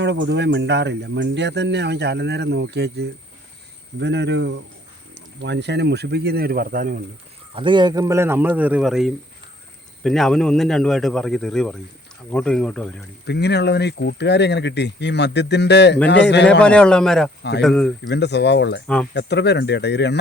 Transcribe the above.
പൊതുവെ മിണ്ടാറില്ല. മിണ്ടിയാൽ തന്നെ അവൻ ചാല നേരം നോക്കിയേച്ച് ഇവനൊരു മനുഷ്യനെ മുഷിപ്പിക്കുന്ന ഒരു വർത്തമാനമുണ്ട്. അത് കേൾക്കുമ്പോഴേ നമ്മൾ തെറി പറയും. പിന്നെ അവന് ഒന്നും രണ്ടുമായിട്ട് പറഞ്ഞ് തെറി പറയും. അങ്ങോട്ടും ഇങ്ങോട്ടും പരിപാടി. ഇപ്പൊ ഇങ്ങനെയുള്ളവന് ഈ കൂട്ടുകാരെ എങ്ങനെ കിട്ടി? ഈ മദ്യത്തിന്റെ ഇവനെ പോലെയുള്ളവന്മാരാ കിട്ടുന്നത്. ഇവന്റെ സ്വഭാവമുള്ള ആ. എത്ര പേരുണ്ട് ചേട്ടാ? ഈ ഒരു എണ്ണം?